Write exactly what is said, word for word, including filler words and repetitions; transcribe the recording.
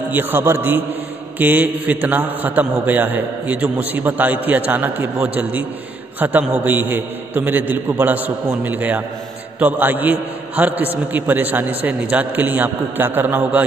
ये ख़बर दी कि फ़ितना ख़त्म हो गया है, ये जो मुसीबत आई थी अचानक ये बहुत जल्दी ख़त्म हो गई है। तो मेरे दिल को बड़ा सुकून मिल गया। तो अब आइए, हर किस्म की परेशानी से निजात के लिए आपको क्या करना होगा।